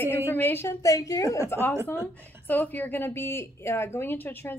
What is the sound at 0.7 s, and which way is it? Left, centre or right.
Speech, left.